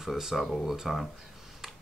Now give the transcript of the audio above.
For the sub all the time.